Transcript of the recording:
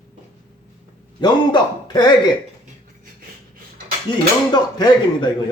영덕 대게. 이 영덕 대게입니다. 이거.